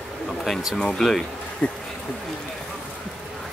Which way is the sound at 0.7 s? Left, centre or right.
Centre.